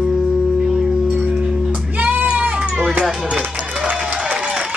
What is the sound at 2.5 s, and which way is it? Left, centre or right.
Music, right.